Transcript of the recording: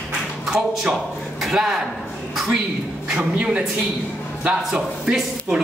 Culture, clan, creed, community. That's a fistful.